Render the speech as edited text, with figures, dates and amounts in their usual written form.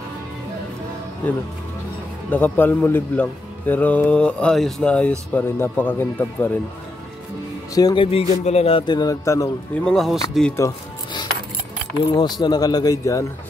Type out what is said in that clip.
Yun o. Naka-palmolive lang. Pero ayos na ayos pa rin. Napakakintab pa rin. So yung kaibigan pala natin na nagtanong, yung mga hose dito, yung hose na nakalagay dyan.